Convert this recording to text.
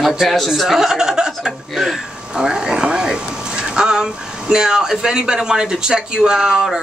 My passion is Pantera. So, yeah. All right, all right. Now, if anybody wanted to check you out or